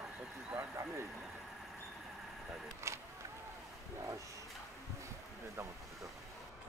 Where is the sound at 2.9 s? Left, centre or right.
Right.